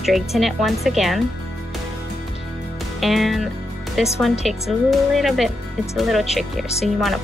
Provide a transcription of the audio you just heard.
Straighten it once again. And this one takes a little bit, it's a little trickier. So you want to